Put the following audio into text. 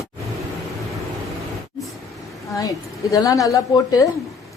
இதெல்லாம் நல்லா போட்டு.